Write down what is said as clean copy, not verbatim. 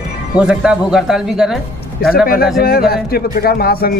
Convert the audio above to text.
हो सकता है भूख हड़ताल भी करें, धरना प्रदर्शन भी करें। राष्ट्रीय पत्रकार महासंघ।